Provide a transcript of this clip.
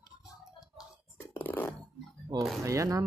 Oh, ayan ha.